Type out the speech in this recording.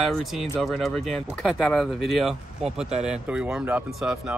Routines over and over again. We'll cut that out of the video. Won't put that in. So we warmed up and stuff. Now